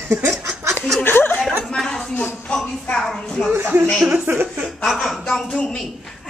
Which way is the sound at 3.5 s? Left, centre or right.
Right.